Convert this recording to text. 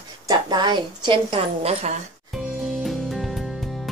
จัดได้เช่นกันนะคะ